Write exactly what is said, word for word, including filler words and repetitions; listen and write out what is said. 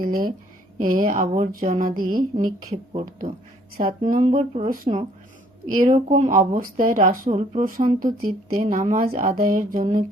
এ আবর্জনাদি নিক্ষেপ করত। সাত নম্বর প্রশ্ন, এরকম অবস্থায় রাসূল প্রশান্ত চিত্তে নামাজ আদায়ের জন্য।